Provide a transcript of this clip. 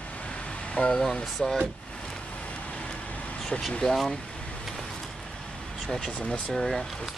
All along the side, stretching down, scratches in this area.